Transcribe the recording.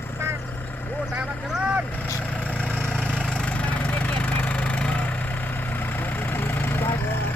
โอ้ตาบันเจริญ